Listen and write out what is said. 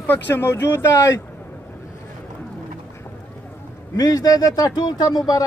پکښې موجود دی. میږ دې ته ټول ته مبارک.